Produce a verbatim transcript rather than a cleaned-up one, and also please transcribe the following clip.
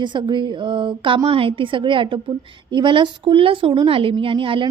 सगळी कामं आहेत ती सगळी आटोपून इवाला स्कूलला सोडून आले मी आणि आल्या.